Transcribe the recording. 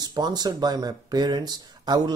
Sponsored by my parents. I would